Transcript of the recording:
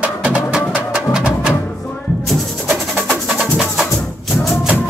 (no speech)